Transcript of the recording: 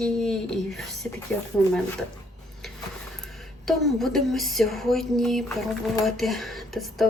І всі такі от моменти. Тому будемо сьогодні пробувати тестувати.